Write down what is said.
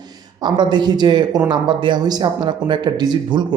আমরা দেখি যে কোনো নাম্বার দেওয়া হয়েছে, আপনারা কোনো একটা ডিজিট ভুল।